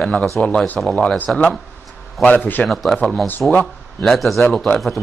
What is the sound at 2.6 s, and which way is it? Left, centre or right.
Speech, centre.